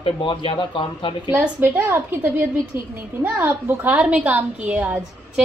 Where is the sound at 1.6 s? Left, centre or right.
Right.